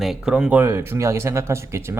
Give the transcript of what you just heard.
네, 그런 걸 중요하게 생각할 수 있겠지만.